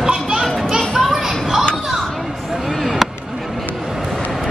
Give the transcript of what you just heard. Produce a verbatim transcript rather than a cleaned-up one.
Head back, face forward, and hold on! So excited. Okay, I'm gonna eat.